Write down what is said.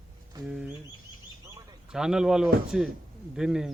ఈ ఛానల్ వాళ్ళు వచ్చి దీన్ని.